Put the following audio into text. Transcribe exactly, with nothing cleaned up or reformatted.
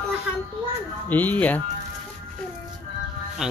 Hantuan. Iya.